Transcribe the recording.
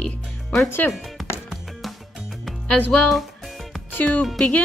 Or two. As well, to begin